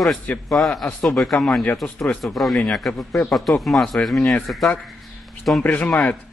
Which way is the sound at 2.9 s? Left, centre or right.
Left.